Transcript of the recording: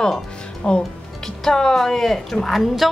기타에 좀 안정.